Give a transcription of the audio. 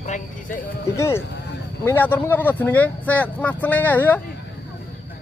Iki miniatur apa to jenenge? Saya Mas Celeng ya.